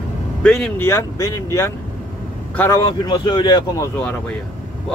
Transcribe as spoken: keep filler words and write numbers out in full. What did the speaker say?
Benim diyen, benim diyen karavan firması öyle yapamaz o arabayı. Bu